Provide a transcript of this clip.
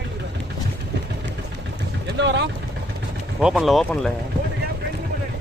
எந்த வாரம்? ஓப்பனில் ஓப்பனில்.